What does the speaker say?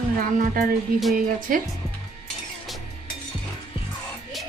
রান্নাটা রেডি হয়ে গেছে।